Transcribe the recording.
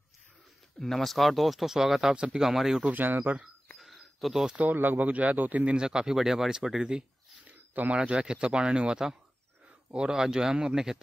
नमस्कार दोस्तों, स्वागत है आप सभी का हमारे YouTube channel पर। तो दोस्तों लगभग जो है 2-3 दिन से काफ़ी बढ़िया बारिश पड़ रही थी, तो हमारा जो है खेतों पानी नहीं हुआ था और आज जो है हम अपने खेतों।